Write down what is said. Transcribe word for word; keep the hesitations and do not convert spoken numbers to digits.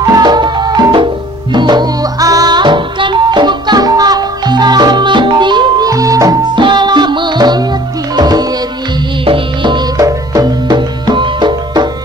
Ku akan buka selamat diri, selamat diri.